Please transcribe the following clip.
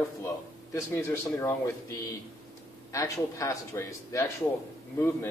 Airflow. This means there's something wrong with the actual passageways, the actual movement.